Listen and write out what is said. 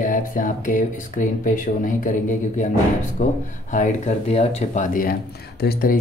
Apps यहाँ आपके screen पे शो नहीं करेंगे क्योंकि हमने ऐप्स को हाइड कर दिया और छिपा दिया है। तो इस तरीके।